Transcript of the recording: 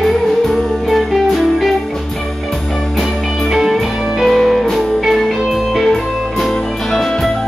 (no speech)